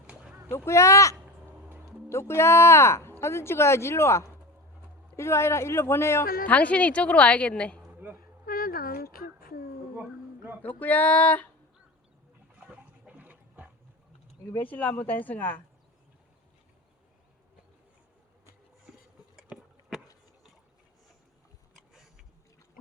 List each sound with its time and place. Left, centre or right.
0.1 s a sound: centre
0.5 s speech: left
2.0 s speech: left
6.5 s speech: left
8.0 s speech: right
10.6 s speech: left
12.5 s a sound: right
14.5 s speech: left
18.9 s a sound: centre